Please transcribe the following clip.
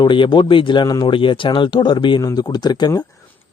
உடைய போர்ட் பேஜில் நம்மளுடைய சேனல் தொடர்பு எண் வந்து கொடுத்துருக்கேங்க.